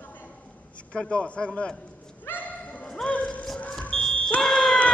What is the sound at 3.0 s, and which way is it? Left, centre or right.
Music, left.